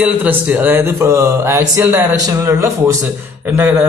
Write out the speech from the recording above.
Thrust, അതായത് axial ഡയറക്ഷനിലുള്ള force.